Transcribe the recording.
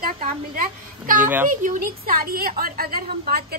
का काम मिल रहा है। काफी यूनिक साड़ी है। और अगर हम बात करें।